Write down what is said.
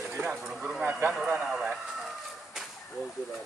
Jadi nek burung-burung ngadan ora nak oleh.